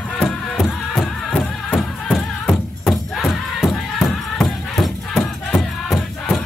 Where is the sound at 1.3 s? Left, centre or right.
Left.